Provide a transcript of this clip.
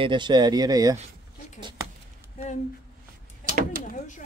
This area here. Okay. I'll bring the hose.